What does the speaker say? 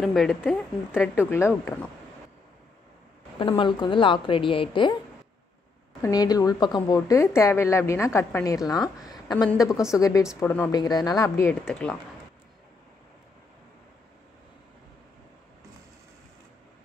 திரும்ப எடுத்து இந்த த்ரெட்டுக்குள்ளே விட்டுறணும். இப்போ நம்மளுக்கு வந்து லாக் ரெடி ஆகிட்டு இப்போ நீடில் உள்பக்கம் போட்டு தேவையில்லை அப்படின்னா கட் பண்ணிடலாம். நம்ம இந்த பக்கம் சுகர் பீட்ஸ் போடணும் அப்படிங்கிறதுனால அப்படியே எடுத்துக்கலாம்.